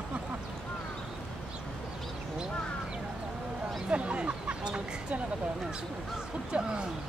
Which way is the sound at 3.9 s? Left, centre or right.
Right.